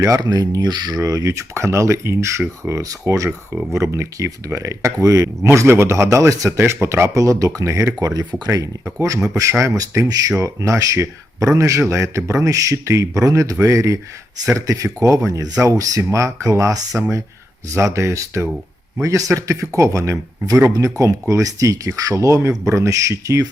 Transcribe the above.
Популярний, ніж YouTube канали інших схожих виробників дверей. Як ви, можливо, догадались, це теж потрапило до Книги рекордів України. Також ми пишаємось тим, що наші бронежилети, бронещити, бронедвері сертифіковані за усіма класами за ДСТУ. Ми є сертифікованим виробником кулестійких шоломів, бронещитів.